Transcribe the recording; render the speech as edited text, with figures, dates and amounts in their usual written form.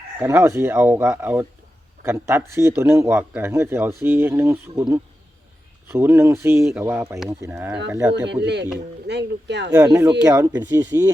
คันเฮาสิเอาก็เอา คันตัด 4 ตัวหนึ่งออกก็เฮาสิเอา 410 014 ก็ว่าไปจังซี่นะ ก็แล้วแต่ผู้สิตี ในลูกแก้ว เออ ในลูกแก้วมันเป็น 44